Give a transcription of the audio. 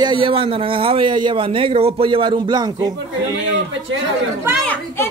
Ella lleva naranjado, ella lleva negro, vos podés llevar un blanco. Sí, porque yo no llevo pechera, viejo. Vaya.